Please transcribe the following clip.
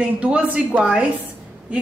Tem duas iguais e